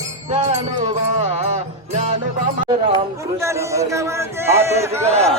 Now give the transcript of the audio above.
ज्ञानोबा ज्ञानोबा राम कृष्ण हरी. हात वरती करा.